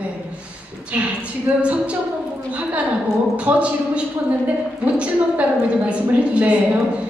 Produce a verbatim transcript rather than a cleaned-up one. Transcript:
자, 지금 석정만 보면 화가 나고 더 지르고 싶었는데 못 질렀다라고 이제 말씀을 해주셨어요. 네.